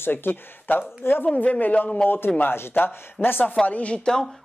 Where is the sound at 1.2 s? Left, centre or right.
Left.